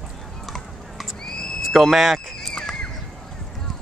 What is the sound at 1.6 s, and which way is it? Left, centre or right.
Speech, centre.